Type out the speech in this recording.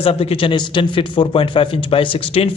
Of the kitchen is 10 feet 4.5 inch by 16